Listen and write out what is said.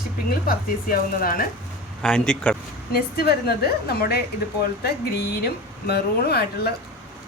ഷിപ്പിങ്ങിൽ purchase ചെയ്യാവുന്നതാണ്. Antique. Next വരുന്നത് നമ്മുടെ ഇതുപോലത്തെ ഗ്രീനും മെറൂണുമായിട്ടുള്ള.